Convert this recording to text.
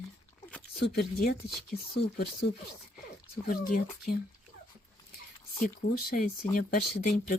Супер діточки, супер, супер, супер дітки. Всі кушають. Сьогодні перший день.